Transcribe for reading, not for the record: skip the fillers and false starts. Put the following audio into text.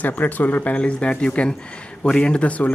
Separate solar panel is that you can orient the solar.